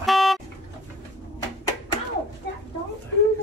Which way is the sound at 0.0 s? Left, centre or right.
Centre.